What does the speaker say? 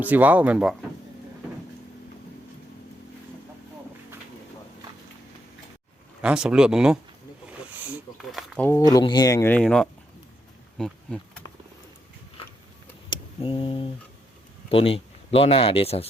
สิเว้าแม่นบ่ เอาสำรวจเบิ่งเนาะ โอ้ ลงแฮงอยู่นี่เนาะ ตัวนี้ล้อหน้าเด้ซะ